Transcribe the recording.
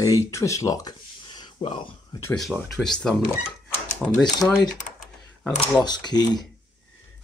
A twist lock. Well, a twist lock, a twist thumb lock on this side, and a lost key.